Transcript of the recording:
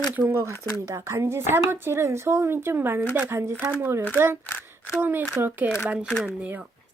좋은 것 같습니다. 간지 357은 소음이 좀 많은데 간지 356은 소음이 그렇게 많진 않네요.